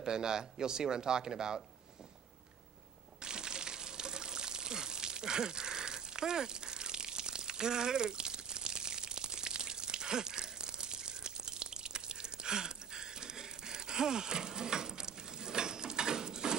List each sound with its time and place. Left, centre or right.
0.0 s a man's voice: right
3.2 s water: right